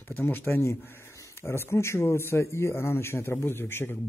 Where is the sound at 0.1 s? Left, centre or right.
Left.